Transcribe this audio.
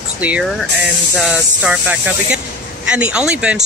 Clear and start back up again. And the only bench